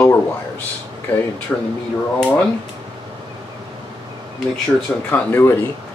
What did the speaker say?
Lower wires, okay, and turn the meter on. Make sure it's on continuity.